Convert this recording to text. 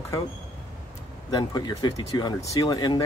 Coat. Then put your 5200 sealant in there.